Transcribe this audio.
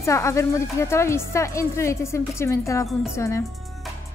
Senza aver modificato la vista, entrerete semplicemente nella funzione.